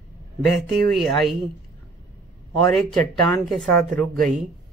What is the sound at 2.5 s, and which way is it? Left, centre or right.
A man's voice, centre.